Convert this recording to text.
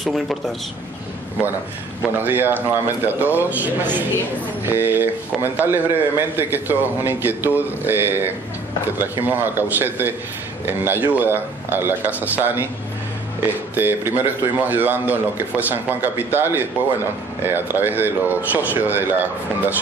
Suma importancia. Bueno, buenos días nuevamente a todos. Comentarles brevemente que esto es una inquietud que trajimos a Caucete en ayuda a la Casa Sani. Primero estuvimos ayudando en lo que fue San Juan Capital y después, bueno, a través de los socios de la Fundación.